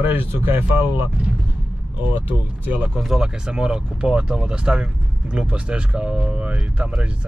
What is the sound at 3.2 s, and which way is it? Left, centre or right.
A man's voice, right.